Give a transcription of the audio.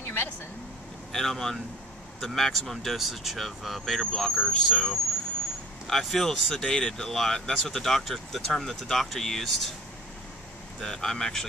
Your medicine. And I'm on the maximum dosage of beta blockers, so I feel sedated a lot. That's what the term that the doctor used, that I'm actually